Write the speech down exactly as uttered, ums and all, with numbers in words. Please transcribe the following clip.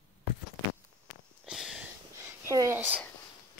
Here it is.